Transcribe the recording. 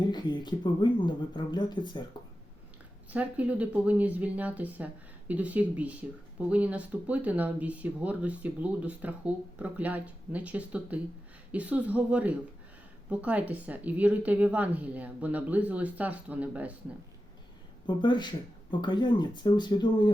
Гріхи, які повинна виправляти церква. В церкві люди повинні звільнятися від усіх бісів, повинні наступити на бісів гордості, блуду, страху, проклять, нечистоти. Ісус говорив: «Покайтеся і віруйте в Євангеліє, бо наблизилось Царство Небесне». По-перше, покаяння – це усвідомлення.